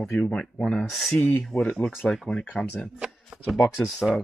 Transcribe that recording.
Of you might want to see what it looks like when it comes in. So box is